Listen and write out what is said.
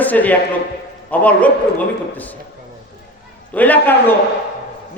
যে এক লোক ওভারলোড করে বমি করতেছে। তো এলাকার লোক।